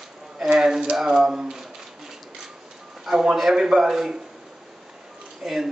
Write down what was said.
And I want everybody in